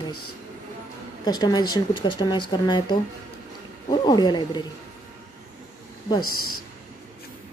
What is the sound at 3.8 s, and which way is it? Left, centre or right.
Speech, centre.